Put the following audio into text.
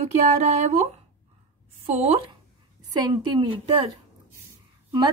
क्या आ रहा है वो 4 सेंटीमीटर।